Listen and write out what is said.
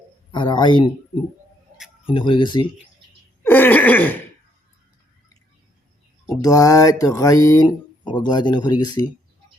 আর আইন এনে হয়ে গেছি। দোয়াত গাইন দোয়াত এনে হয়ে গেছি।